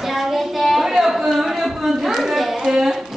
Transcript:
てあげて。うりょくん、うりょくん手伝って。